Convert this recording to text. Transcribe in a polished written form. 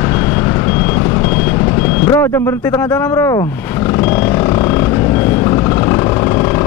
Bro, jangan berhenti tengah jalan, bro.